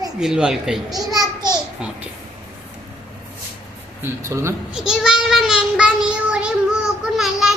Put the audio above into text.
இல்வாழ்க்கை. இல்வாழ்க்கை. ஓகே. சொல்லுங்க. இல்வாழ்வன் என்பான் இவ்வுரை மூக்கும். நல்ல.